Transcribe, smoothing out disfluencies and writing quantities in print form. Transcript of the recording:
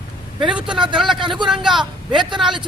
పెరుగుతున్న ధరలకు అనుగుణంగా వేతనాలు.